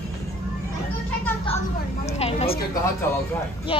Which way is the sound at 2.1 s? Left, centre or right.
Centre.